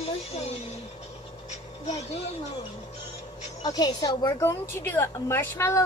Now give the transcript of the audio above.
Yeah, do it alone. Okay, so we're going to do a marshmallow.